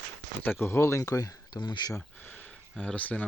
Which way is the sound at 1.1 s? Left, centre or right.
Left.